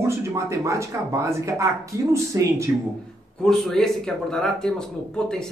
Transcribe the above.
Curso de Matemática Básica aqui no Cêntimo. Curso esse que abordará temas como potencial.